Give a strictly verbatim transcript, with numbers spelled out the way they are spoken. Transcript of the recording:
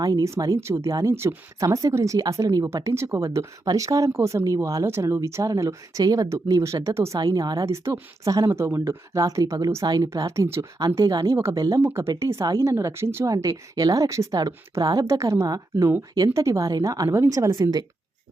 సాయిని స్మరించు, ధ్యానించు. సమస్య గురించి అసలు నీవు పట్టించుకోవద్దు. పరిష్కారం కోసం నీవు ఆలోచనలు, విచారణలు చేయవద్దు. నీవు శ్రద్ధతో సాయిని ఆరాధిస్తూ సహనముతో ఉండు. రాత్రి పగలు సాయిని ప్రార్థించు. అంతేగాని ఒక బెల్లం ముక్క పెట్టి సాయి నన్ను రక్షించు అంటే ఎలా రక్షిస్తాడు? ప్రారబ్ధ కర్మను ఎంతటి వారైనా అనుభవించవలసిందే.